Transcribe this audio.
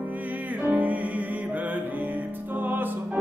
Die Liebe liebt das.